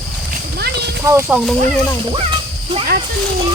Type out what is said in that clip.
เท่าส่องตรงนี้ให้หน่อยดิ Good afternoon.